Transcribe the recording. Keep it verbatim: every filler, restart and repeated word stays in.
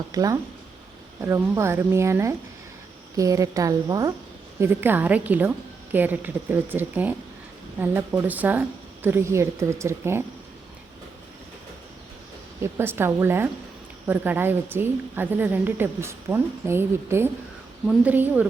பார்க்கலாம். ரொம்ப அருமையான கேரட் அல்வா. இதுக்கு அரை கிலோ கேரட் எடுத்து வச்சுருக்கேன். நல்லா பொடுசாக துருகி எடுத்து வச்சுருக்கேன். இப்போ ஸ்டவ்வில் ஒரு கடாய் வச்சு அதில் ரெண்டு டேபிள் ஸ்பூன் நெய் விட்டு முந்திரி ஒரு.